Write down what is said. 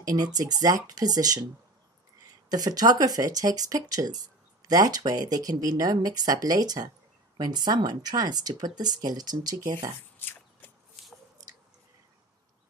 In its exact position. The photographer takes pictures. That way there can be no mix-up later when someone tries to put the skeleton together.